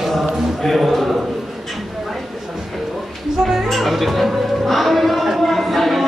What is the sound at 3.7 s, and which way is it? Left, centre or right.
Music, centre.